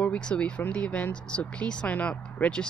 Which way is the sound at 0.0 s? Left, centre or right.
Centre.